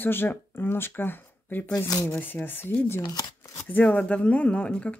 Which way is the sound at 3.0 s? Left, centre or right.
Left.